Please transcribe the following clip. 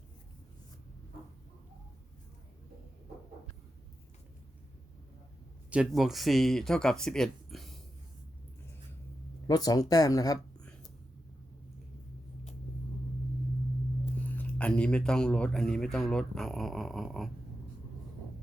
7บวก4เท่ากับ11ลด2แต้มนะครับ อันนี้ไม่ต้องลด อันนี้ไม่ต้องลด เอา